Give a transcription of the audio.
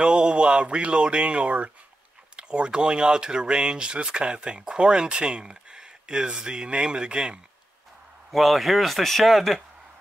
No reloading or going out to the range, this kind of thing. Quarantine is the name of the game. Well, here's the shed.